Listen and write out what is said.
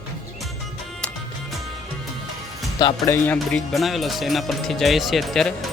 તો આપણે અહીંયા બ્રિજ બનાવેલો છે, એના પરથી જઈએ છીએ અત્યારે.